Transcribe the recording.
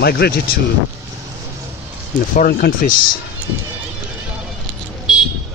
Migrated to foreign countries.